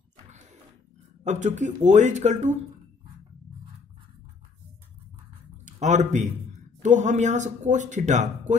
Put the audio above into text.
अब चूंकि O equal to RP, तो हम यहां से कोस थीटा